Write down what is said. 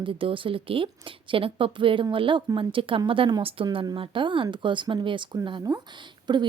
దోశలకి. శనగపప్పు వేయడం వల్ల ఒక మంచి కమ్మదనం వస్తుందన్నమాట, అందుకోసమని వేసుకున్నాను. ఇప్పుడు.